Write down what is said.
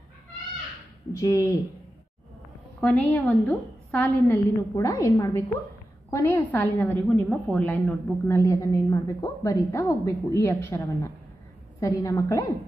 J. ಕೊನೆಯ ಒಂದು ಸಾಲಿನಲ್ಲಿನೂ ಕೂಡ ಏನು ಮಾಡಬೇಕು? ಕೊನೆಯ ಸಾಲಿನವರೆಗೂ ನಿಮ್ಮ 4 ಲೈನ್ ನೋಟ್ಬುಕ್ನಲ್ಲಿ ಅದನ್ನು ಏನು ಮಾಡಬೇಕು? ಬರೀತಾ ಹೋಗಬೇಕು ಈ ಅಕ್ಷರವನ್ನು. ಸರಿನಾ ಮಕ್ಕಳೇ?